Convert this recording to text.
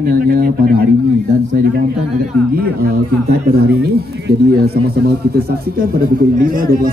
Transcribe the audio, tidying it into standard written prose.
Pada hari ini dan saya difahamkan agak tinggi king tide pada hari ini. Jadi sama-sama kita saksikan pada pukul 5.12.